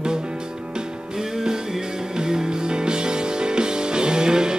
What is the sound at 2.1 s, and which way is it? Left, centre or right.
Music, right.